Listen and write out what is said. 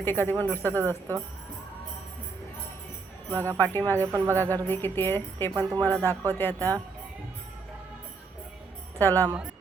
ते कधी पण रुसतच असतो. बघा, पाठीमागे पण बघा गर्दी किती आहे, ते पण तुम्हाला दाखवते आता. चला मग.